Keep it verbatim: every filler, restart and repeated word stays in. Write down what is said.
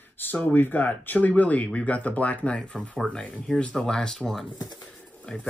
So we've got Chilly Willy, we've got the Black Knight from Fortnite, and here's the last one. I've